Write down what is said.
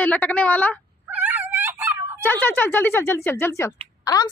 लटकने वाला। चल चल चल जल्दी चल जल्दी चल जल्दी चल आराम।